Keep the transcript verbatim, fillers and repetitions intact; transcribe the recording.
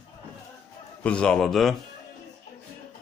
Bu zalıdır.